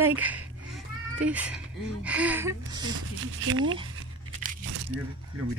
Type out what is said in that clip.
Like this. Okay.